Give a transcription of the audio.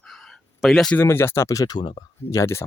पहिल्या सीझनमध्ये जास्त अपेक्षा ठेवू नका, जे आहे ते सांगतो.